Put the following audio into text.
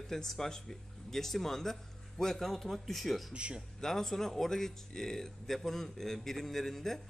Sipariş geçtiğim anda bu ekrana otomatik düşüyor. Düşüyor. Daha sonra oradaki deponun birimlerinde.